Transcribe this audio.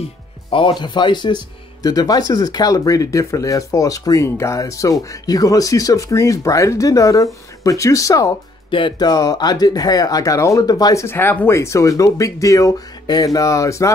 All devices. The devices is calibrated differently as far as screen, guys. So you're going to see some screens brighter than other, but you saw that I got all the devices halfway, so it's no big deal, and it's not.